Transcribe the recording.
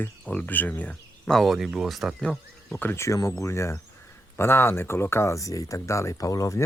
Olbrzymie. Mało o nich było ostatnio, bo kręciłem ogólnie banany, kolokazje i tak dalej, paulownie.